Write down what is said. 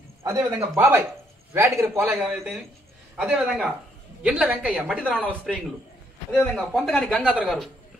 అదేవిధంగా బాబాయ్ వేటగిరి పోలయ్య గారు అయితే, అదేవిధంగా ఎండ్ల వెంకయ్య మట్టి ద్రావణ స్ప్రేయింగ్లు, అదేవిధంగా పొంతగాని గంగాధర్ గారు.